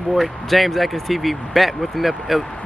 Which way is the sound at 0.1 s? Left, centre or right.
Centre.